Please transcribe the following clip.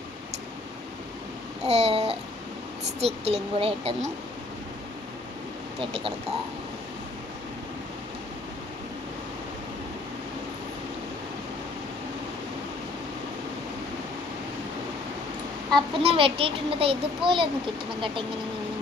സ്റ്റിക്കിലും കൂടെ ഇട്ടൊന്ന് കെട്ടിക്കൊടുക്കുക. അപ്പം ഞാൻ വെട്ടിയിട്ടുണ്ട്. ഇതുപോലെ ഒന്ന് കിട്ടണം കേട്ടോ, ഇങ്ങനെ ഇങ്ങനെ.